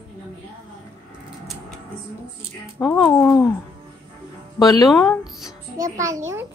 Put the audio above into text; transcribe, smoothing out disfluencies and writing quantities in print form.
Oh, balloons. The balloons.